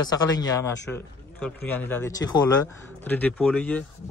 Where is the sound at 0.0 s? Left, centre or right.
Centre.